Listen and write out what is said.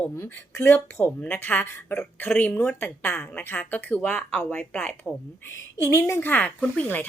ม เคลือบผมนะคะ ครีมนวดต่างๆนะคะ ก็คือว่าเอาไว้ปลายผม อีกนิดนึงค่ะ คุณผู้หญิงหลาย